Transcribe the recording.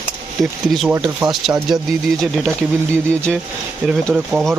33 ওয়াটের fast charger দিয়ে দিয়েছে, ডেটা কেবিল দিয়ে দিয়েছে, এর ভেতরে কভার।